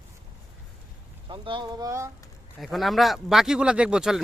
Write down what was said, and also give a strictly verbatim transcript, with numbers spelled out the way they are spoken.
শান্ত হও বাবা। এখন আমরা বাকিগুলা দেখবো, চলেন।